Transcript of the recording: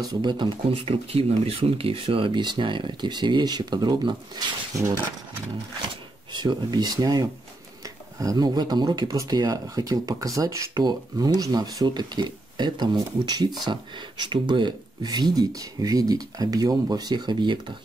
Об этом конструктивном рисунке все объясняю, эти все вещи подробно. Вот, все объясняю. Но в этом уроке просто я хотел показать, что нужно все-таки этому учиться, чтобы видеть объем во всех объектах.